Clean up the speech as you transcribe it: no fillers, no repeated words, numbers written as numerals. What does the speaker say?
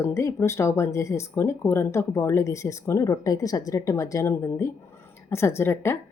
ఉంది. ఇప్పుడు స్టవ్ బంద్ చేసేసుకొని కూర అంతా ఒక బౌల్లో తీసేసుకొని రొట్టె అయితే సజ్జ రొట్టె మధ్యాహ్నం ఉంది. ఆ సజ్జ రొట్టె.